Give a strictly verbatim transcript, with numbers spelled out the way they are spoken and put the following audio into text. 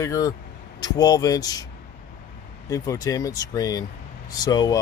Bigger twelve inch infotainment screen. So, uh,